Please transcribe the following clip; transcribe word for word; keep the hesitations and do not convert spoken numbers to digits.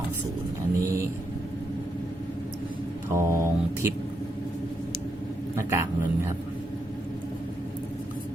ศูนย์อันนี้ ทองทิพย์ หน้ากากเงินครับ